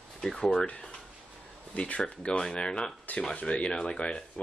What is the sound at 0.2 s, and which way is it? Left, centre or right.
Speech, centre.